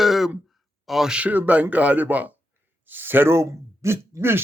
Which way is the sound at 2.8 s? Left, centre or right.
Right.